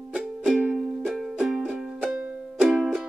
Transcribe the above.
(no speech)